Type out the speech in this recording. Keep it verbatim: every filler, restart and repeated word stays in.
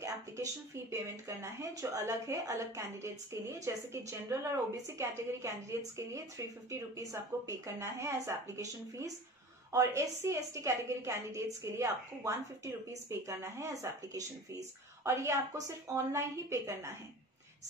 Application fee payment करना है जो अलग है अलग कैंडिडेट्स के लिए, जैसे कि जनरल और O B C category candidates के लिए three fifty rupees आपको पे करना है as application fees और S C S T category candidates के लिए आपको one fifty rupees पे करना है as application fees और ये आपको सिर्फ ऑनलाइन ही पे करना है।